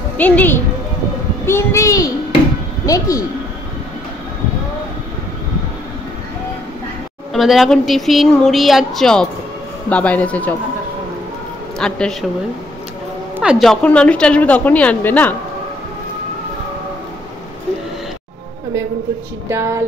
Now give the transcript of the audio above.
পিন্ডি পিন্ডি নাকি? আমাদের এখন টিফিন মুড়ি আর চপ, বাবা এনেছে চপ 8টার সময়। আর যখন মানুষটা আসবে তখনই আনবে না। আমি এখন করছি ডাল।